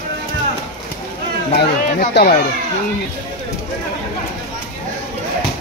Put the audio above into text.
বাইরে, অনেকটা বাইরে।